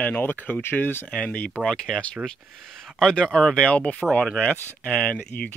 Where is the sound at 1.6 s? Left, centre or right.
Centre.